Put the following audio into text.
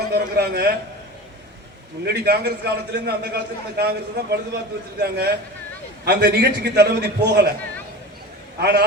திறக்கிறாங்க. முன்னாடி காங்கிரஸ் காலத்துல இருந்து அந்த காலத்துல இருந்த காங்கிரஸ் தான் பழுது பார்த்து வச்சிருக்காங்க. அந்த நிகழ்ச்சிக்கு தளபதி போகல. ஆனா.